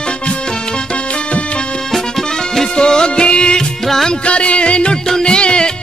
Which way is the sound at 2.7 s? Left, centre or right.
Left.